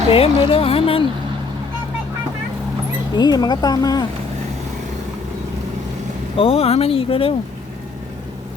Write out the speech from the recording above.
เจมส์เร็วๆให้มัน นี่มันก็ตามมา โอ้เอาให้มันอีกเร็วๆ